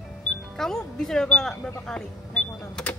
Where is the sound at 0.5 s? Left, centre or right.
Centre.